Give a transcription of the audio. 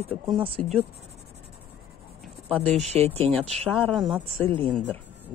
Как у нас идет падающая тень от шара на цилиндр.